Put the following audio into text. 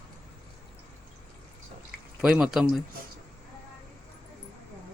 పోయి మొత్తం పోయి.